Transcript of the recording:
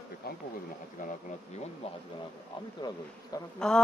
韓国でも蜂がなくなって、日本でも蜂がなくなって、アミトラズつかなくなって。